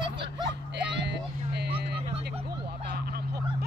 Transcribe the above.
Han ska gå, bara, han hoppar.